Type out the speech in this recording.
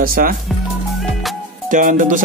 Biasa. Dan tentu